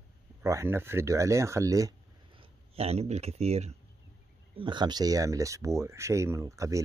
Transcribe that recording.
راح نفرده عليه، نخليه يعني بالكثير من 5 أيام إلى أسبوع، شيء من القبيل.